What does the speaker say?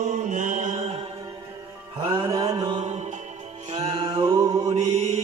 うな花の香り。